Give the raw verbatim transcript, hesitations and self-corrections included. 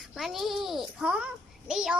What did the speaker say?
มานี่ผมลีโอ